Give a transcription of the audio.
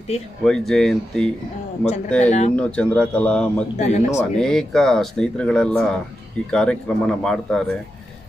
ವೈಜಯಂತಿ ಮತ್ತು ಇನ್ನೂ ಚಂದ್ರಕಲಾ ಮತ್ತು ಇನ್ನೂ ಅನೇಕ ಸ್ನೇಹಿತರುಗಳೆಲ್ಲ ಈ ಕಾರ್ಯಕ್ರಮನ ಮಾಡ್ತಾರೆ.